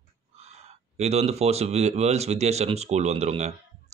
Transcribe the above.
இது வந்து force world's Vidyashram school வந்துருங்க.